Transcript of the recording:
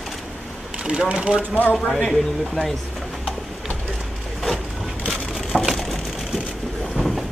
We going to court tomorrow, Brittany? All right, Brittany, look nice.